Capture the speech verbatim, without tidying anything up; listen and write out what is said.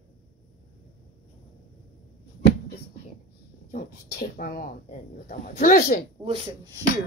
Listen here. You don't just take my mom in without my permission. Listen here.